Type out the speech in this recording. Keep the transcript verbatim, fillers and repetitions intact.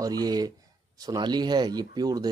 और ये सोनाली है, ये प्योर।